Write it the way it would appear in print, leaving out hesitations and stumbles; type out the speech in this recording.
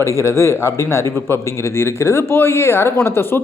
படுகிறது அப்படின்னு அறிவிப்பு அப்படிங்கிறது இருக்கிறது. போய் அரக்கோணத்தை.